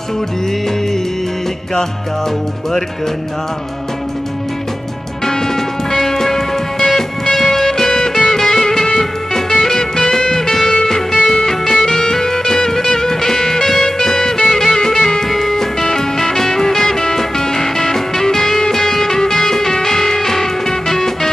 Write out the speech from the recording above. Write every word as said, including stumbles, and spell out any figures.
Sudikah kau berkenan?